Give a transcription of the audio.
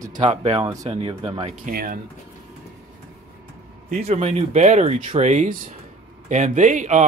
To top balance any of them I can. These are my new battery trays, and they